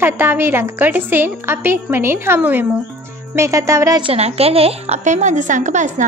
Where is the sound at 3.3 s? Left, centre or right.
Right.